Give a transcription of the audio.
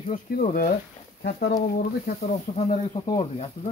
Yosh kiloda kattarog'i bor edi, kattaroq Surxondaryoga sotib yubordik aslida.